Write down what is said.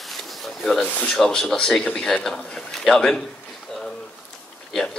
Dankjewel, en de toeschouwers zullen dat zeker begrijpen. Ja, Wim, je hebt